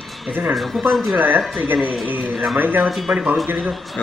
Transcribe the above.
එතන ලොකු පන්ති වල අයත්, ඒ කියන්නේ ඒ ළමයි ගාව තිබ්බනේ පෞද්ගලික.